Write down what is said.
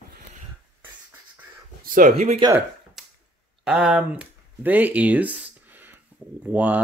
So here we go. There is 1,